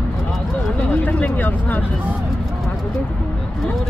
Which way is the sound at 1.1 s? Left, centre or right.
Centre.